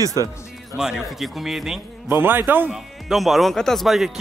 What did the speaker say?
Mano, eu fiquei com medo, hein? Vamos lá então? Vamos. Então bora, vamos catar as bikes aqui.